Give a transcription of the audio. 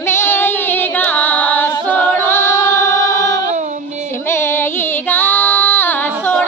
Mega Sodo.